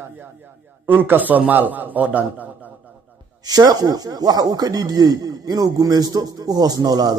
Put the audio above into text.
dhulka Soomaal oo dhan. Sheekhu waxa uu ka dhiidhiyey inuu gumaysto ku hoos noolaado.